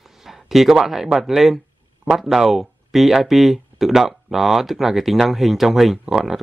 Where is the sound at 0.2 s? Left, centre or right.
Centre.